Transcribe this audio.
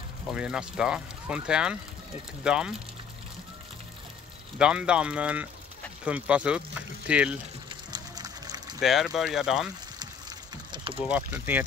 Har vi nästa fontän och damm. Den dammen pumpas upp till där börjar den. Och så går vattnet ner.